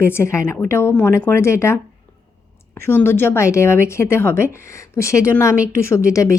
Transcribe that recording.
বেছে খায় না, ওইটা ও মনে করে যে এটা সৌন্দর্য বা এটা এভাবে খেতে হবে। তো সেজন্য আমি একটু সবজিটা বেশি।